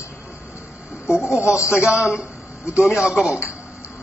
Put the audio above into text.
U hoos tagaan guddoomiyaha gobolka.